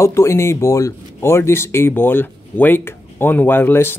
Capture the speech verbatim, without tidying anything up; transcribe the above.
How to enable or disable wake on wireless.